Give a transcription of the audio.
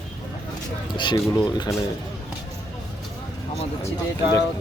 সেগুলো এখানে। আমাদের।